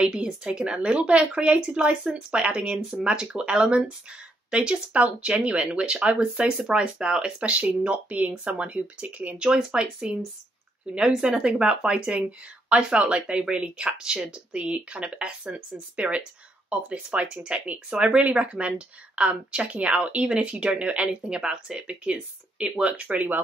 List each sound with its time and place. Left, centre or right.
0.0 s a woman's voice: centre
14.6 s speech: right
20.2 s a woman's voice: centre
23.0 s speech: right